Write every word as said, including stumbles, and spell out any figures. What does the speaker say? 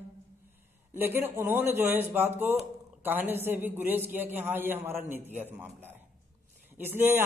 लेकिन उन्होंने जो है इस बात को कहने से भी गुरेज किया कि हाँ, ये हमारा नीतिगत मामला है। इसलिए।